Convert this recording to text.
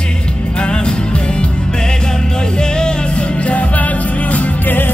않게 내가 너의 손 잡아줄게.